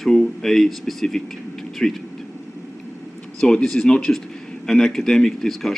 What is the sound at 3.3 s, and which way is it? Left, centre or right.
A man's voice, centre.